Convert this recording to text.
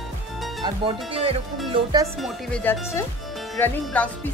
আর বডিতেও এরকম লোটাস মোটিভে যাচ্ছে, running blouse piece.